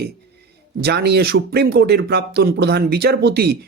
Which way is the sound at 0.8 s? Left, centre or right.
Right.